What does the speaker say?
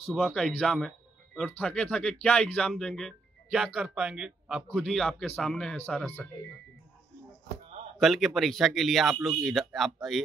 सुबह का एग्जाम है और थके थके क्या एग्जाम देंगे, क्या कर पाएंगे, आप खुद ही आपके सामने है सारा सब। कल के परीक्षा के लिए आप लोग इधर आप।